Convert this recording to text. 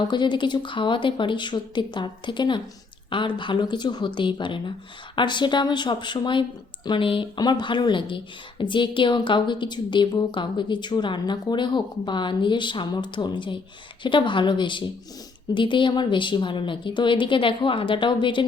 কাউকে যদি কিছু খাওয়াতে পারি, সত্যি তার থেকে না আর ভালো কিছু হতেই পারে না। আর সেটা আমি সবসময় মানে আমার ভালো লাগে যে কেউ কাউকে কিছু দেবো, কাউকে কিছু রান্না করে হোক বা নিজের সামর্থ্য অনুযায়ী, সেটা ভালোবেসে দিতেই আমার বেশি ভালো লাগে। তো এদিকে দেখো আদাটাও বেটে।